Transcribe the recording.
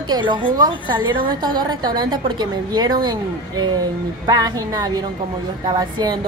Que los jugos salieron estos dos restaurantes porque me vieron en mi página, vieron cómo yo estaba haciendo.